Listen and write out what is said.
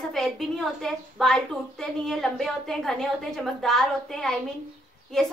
सफ़ेद भी नहीं होते, बाल टूटते नहीं है, लंबे होते हैं, घने होते हैं, चमकदार होते हैं। I mean ये।